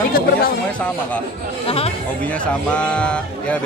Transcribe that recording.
Hobinya semuanya sama, Kak. Hobinya sama, ya.